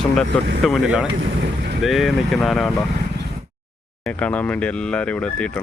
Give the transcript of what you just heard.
തൊട്ട് മുന്നിലാണ് ഇതേ നിൽക്കുന്ന ആന കണ്ടോ. കാണാൻ വേണ്ടി എല്ലാവരും ഇവിടെ എത്തിയിട്ടുണ്ട്.